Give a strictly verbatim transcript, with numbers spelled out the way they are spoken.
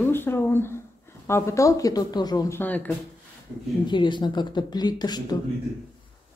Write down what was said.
Люстра он. А потолки тут тоже, он, смотри-ка, интересно, как-то плита, что. Плиты.